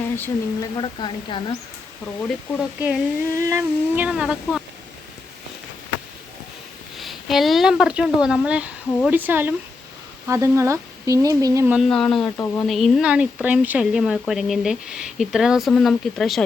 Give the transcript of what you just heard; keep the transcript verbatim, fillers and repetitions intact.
നിങ്ങളെയും കൂടെ കാണിക്കാമെന്ന്. റോഡിൽ കൂടെ ഒക്കെ എല്ലാം ഇങ്ങനെ നടക്കുക, എല്ലാം പറിച്ചുകൊണ്ട് പോകും. നമ്മളെ ഓടിച്ചാലും അതുങ്ങൾ പിന്നെയും പിന്നെയും വന്നാണ് കേട്ടോ പോകുന്നത്. ഇന്നാണ് ഇത്രയും ശല്യമായ കുരങ്ങിന്റെ. ഇത്രയും ദിവസം നമുക്ക് ഇത്രയും ശല്യം.